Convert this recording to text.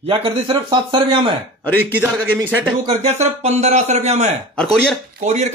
या कर दी सिर्फ 700 रुपया में। अरे 21,000 का गेमिंग सेट? वो कर दिया सिर्फ 1500 रुपया में। और कोरियर? कोरियर।